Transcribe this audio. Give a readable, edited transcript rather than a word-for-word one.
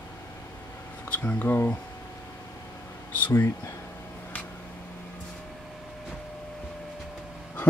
It's gonna go. Sweet.